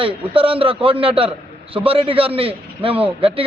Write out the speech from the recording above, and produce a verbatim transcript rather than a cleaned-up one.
Uttarandhra coordinator Subbareddy గారిని మేము గట్టిగా.